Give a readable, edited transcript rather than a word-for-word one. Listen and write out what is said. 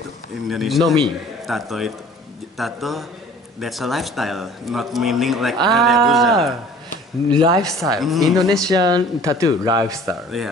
Indonesia. No mean. Tato, that's a lifestyle, not meaning like Yakuza. Lifestyle. Indonesian tattoo lifestyle.